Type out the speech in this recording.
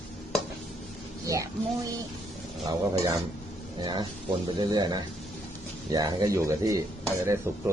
อย่ามุย เราก็พยายามเนี่ยนะคนไปเรื่อยๆนะ อย่าให้ก็อยู่กับที่ก็จะได้สุกทั่ว